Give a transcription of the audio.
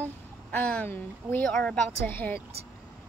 We are about to hit.